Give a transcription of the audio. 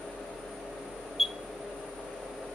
(no speech)